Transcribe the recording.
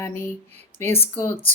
కానీ వేసుకోవచ్చు.